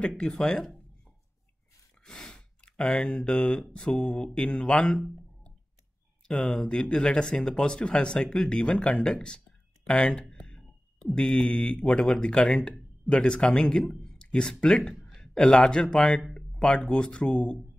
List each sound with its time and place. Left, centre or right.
0.2 s speech: centre
2.0 s sigh: centre
3.0 s speech: centre
3.3 s speech: left
6.2 s speech: centre
13.1 s speech: centre
15.0 s a sound: centre
15.4 s speech: centre
16.9 s speech: centre